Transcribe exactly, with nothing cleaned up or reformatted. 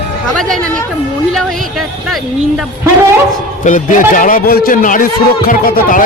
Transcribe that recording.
ভাবা যায় না, আমি একটা মহিলা হয়ে এটা একটা নিন্দা। তাহলে দিয়ে যারা বলছে নারী সুরক্ষার কথা, তারা।